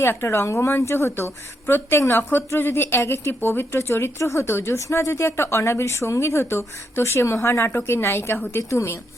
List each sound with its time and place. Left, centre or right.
0.0 s speech: left